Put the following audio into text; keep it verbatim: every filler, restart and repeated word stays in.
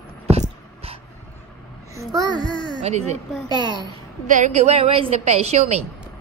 What is it? Bear. Very good. Where, where is the pear? Show me.